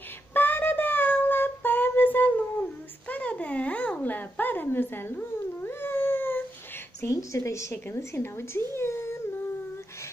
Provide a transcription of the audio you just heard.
Para dar aula para meus alunos, para dar aula para meus alunos. Ah. Gente, já tá chegando o final de ano.